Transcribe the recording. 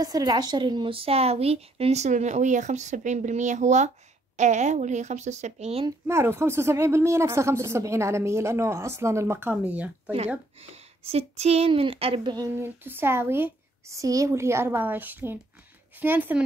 كسر العشر المساوي للنسبة المئوية 75% هو A واللي هي 75. معروف 75% نفسها 75 على 100 لأنه أصلا المقام 100. طيب. نعم. 60 من 40 تساوي C واللي هي 24. 2.